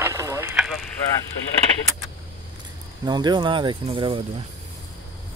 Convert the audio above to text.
Não deu nada aqui no gravador.